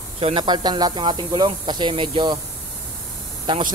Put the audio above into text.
So napalitan lahat yung ating gulong kasi medyo tangos.